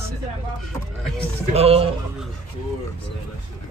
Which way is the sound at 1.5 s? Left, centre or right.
Centre.